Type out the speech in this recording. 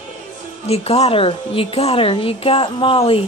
You got her. You got her. You got Molly.